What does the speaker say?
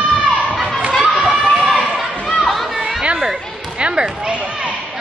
Amber. Amber.